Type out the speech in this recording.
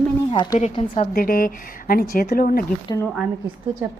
Many happy returns of the day అని చేతిలో ఉన్న గిఫ్ట్ను ఆమెకి ఇస్తూ చెప్ప.